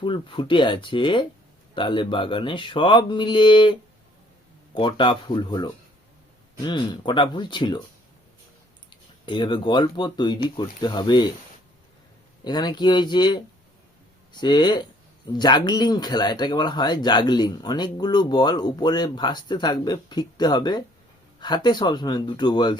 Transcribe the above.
ফুল ফুটে আছে, তাহলে বাগানে সব মিলে কটা ফুল হলো, কটা ফুল ছিল? এইভাবে গল্প তৈরি করতে হবে। এখানে কি হয়েছে? সে জাগলিং খেলা, এটাকে বলা হয় জাগলিং। অনেকগুলো বল উপরে ভাসতে থাকবে, ফিকতে হবে, হাতে সবসময় দুটো বল।